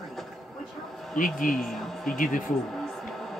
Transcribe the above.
Iggy. Iggy the Fool.